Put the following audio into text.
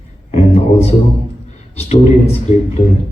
And also story and screenplay.